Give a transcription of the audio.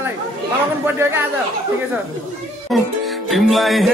मामाको birthday हो क्या आज, ठिकै छ। तिमीलाई।